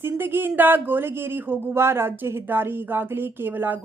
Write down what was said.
ಸಿಂದಗಿಯಿಂದ ಗೋಲಗೇರಿ ಹೋಗುವ ರಾಜ್ಯ ಹೆದ್ದಾರಿ ಈಗಾಗಲೇ ಕೇವಲ.